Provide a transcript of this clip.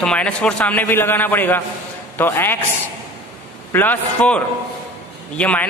तो -4 सामने भी लगाना पड़ेगा, तो x plus 4, ये माइनस।